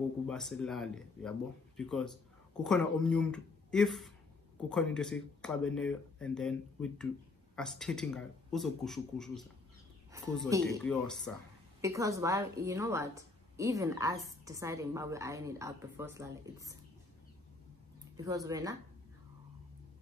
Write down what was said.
Kokuba silale, yabo, because kukhona omnye umntu, if kukhona into esiyixabeneyo and then we do asithethi ngayo, uzogushugushuza kuzode kuyosa. Because why? You know what? Even us deciding about we iron it out before silale, it's because wena.